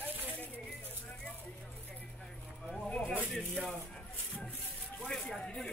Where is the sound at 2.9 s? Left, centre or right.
Left.